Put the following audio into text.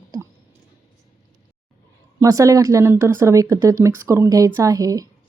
मसाले घातल्यानंतर सर्व एकत्रित मिक्स करून घ्यायचं आहे.